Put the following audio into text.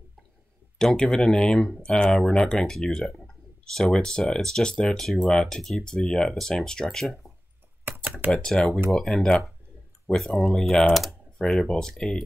Don't give it a name. We're not going to use it. So it's just there to keep the same structure. But we will end up with only variables a